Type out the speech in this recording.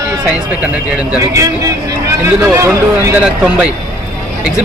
Science fair conduct చేయడం జరుగుతుంది. ఇందులో 290.